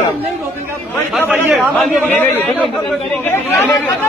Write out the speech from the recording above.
नहीं रोकेंगे।